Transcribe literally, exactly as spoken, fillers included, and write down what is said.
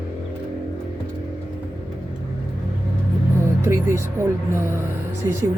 Uh, three days old na sisiw.